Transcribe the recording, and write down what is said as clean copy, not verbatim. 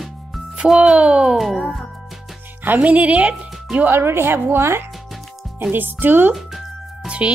4. How many red? You already have 1. And this 2, 3.